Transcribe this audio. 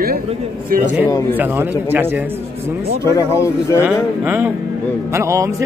Assalomu alaykum. Assalomu alaykum. Charchaysiz. Chorva hovuzni joyidan? Ha. Mana ovimiz.